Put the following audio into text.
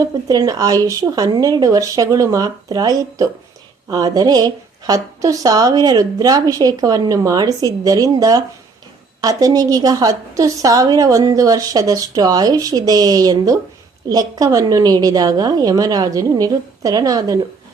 ಪುತ್ರನ ಆಯುಷು 12 ವರ್ಷಗಳು ಮಾತ್ರ ಇತ್ತು. ಆದರೆ 10,000 ರುದ್ರಾಭಿಷೇಕವನ್ನು ಮಾಡಿಸಿದ್ದರಿಂದ ಆತನಿಗೀಗ 10,001 ವರ್ಷದಷ್ಟು ಆಯುಷಿದೆ ಎಂದು ಲೆಕ್ಕವನ್ನು ನೀಡಿದಾಗ ಯಮರಾಜನು ನಿರುತ್ತರನಾದನು.